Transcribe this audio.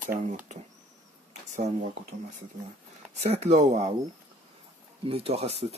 שמנו אותו. שמנו רק אותו מהסט הזה. סט לא וואו, מתוך הסט.